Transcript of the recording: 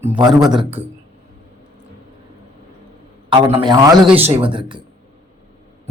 வருவதற்கு, அவர் நம்மை ஆளுகை செய்வதற்கு.